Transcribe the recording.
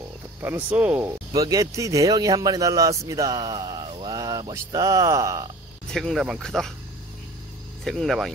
바로 쏘. 버게티 대형이 한 마리 날라왔습니다. 와, 멋있다. 태극나방 크다. 태극나방.